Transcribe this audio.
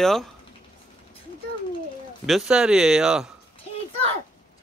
두덩이에요. 몇 살이에요? 3살.